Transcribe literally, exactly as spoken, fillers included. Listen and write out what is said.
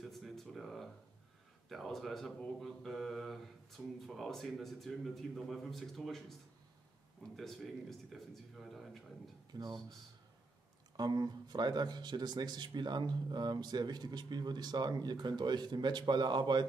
Jetzt nicht so der, der Ausreißer äh, zum Voraussehen, dass jetzt irgendein Team da mal fünf, sechs Tore schießt. Und deswegen ist die Defensive halt auch entscheidend. Genau. Am Freitag steht das nächste Spiel an. Ähm, sehr wichtiges Spiel, würde ich sagen. Ihr könnt euch den Matchball erarbeiten.